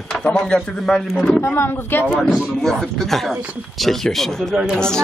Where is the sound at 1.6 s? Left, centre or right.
Left.